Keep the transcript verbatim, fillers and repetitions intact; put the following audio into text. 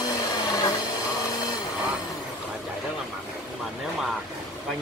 Đó, đó, chạy rất là mạnh. Nhưng mà nếu mà coi.